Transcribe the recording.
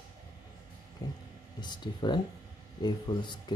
Okay, it's different. If full screen.